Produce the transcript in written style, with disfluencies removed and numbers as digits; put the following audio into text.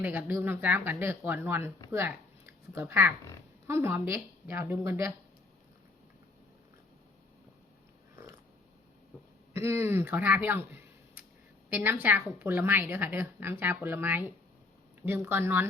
เลยก็ดื่มน้ำชากันเด้อก่อนนอนเพื่อสุขภาพหอมๆเด้เดี๋ยวดื่มกันเด้อ เขาทาพี่น้อง เป็นน้ำชาของผลไม้เด้อค่ะเด้อน้ำชาผลไม้ ดื่มก่อนนอน